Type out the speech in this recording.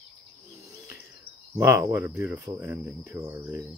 Wow, what a beautiful ending to our reading.